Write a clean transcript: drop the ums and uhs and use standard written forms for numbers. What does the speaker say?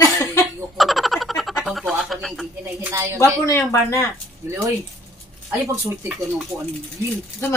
Yukod. Ko ako ning hinay-hinayon. Gwapo na yung bana. Dili oy. Ay pagsulti ko nung ko ani. Ito.